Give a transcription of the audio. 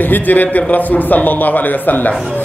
Hijrati rasul sallallahu alayhi wa sallam.